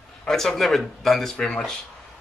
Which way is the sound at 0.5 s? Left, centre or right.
Centre.